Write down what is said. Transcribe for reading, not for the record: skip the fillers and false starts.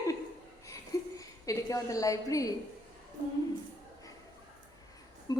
এটা কি আমাদের লাইব্রেরি?